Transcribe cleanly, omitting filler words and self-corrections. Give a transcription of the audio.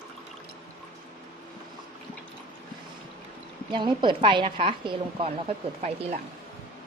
ยังไม่เปิดไฟนะคะ เทลงก่อนแล้วค่อยเปิดไฟทีหลัง